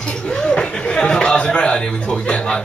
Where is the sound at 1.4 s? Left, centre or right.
Left.